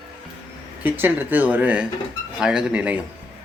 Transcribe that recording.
கிச்சன்றது ஒரு அழகு நிலையம்.